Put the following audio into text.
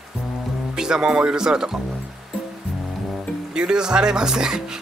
ピザマンは許されたか。許されません。